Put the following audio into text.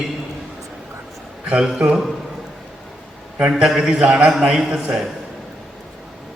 खलतो, कारण त्या कधी जाणार नाहीतच आहे.